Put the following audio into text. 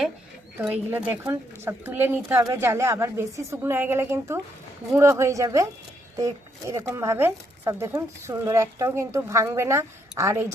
তো এইগুলো দেখুন সব তুলে নিতে হবে জালে, আবার বেশি শুকনো হয়ে গেলে কিন্তু গুঁড়ো হয়ে যাবে। তো এরকমভাবে সব দেখুন সুন্দর, একটাও কিন্তু ভাঙবে না। আর এই